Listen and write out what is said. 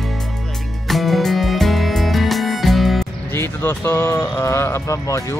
जी तो दोस्तों अब हम मौजूद।